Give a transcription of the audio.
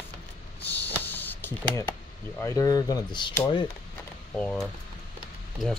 keeping it. You're either gonna destroy it or you have